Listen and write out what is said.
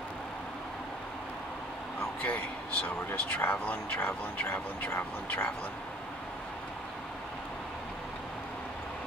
Okay, so we're just traveling, traveling, traveling, traveling, traveling.